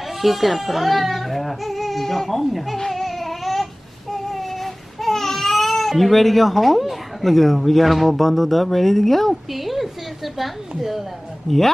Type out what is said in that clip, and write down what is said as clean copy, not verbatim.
She's going to put them in. Yeah, we go home now. You ready to go home? Look at them. We got them all bundled up, ready to go. This is a bundle. Yeah.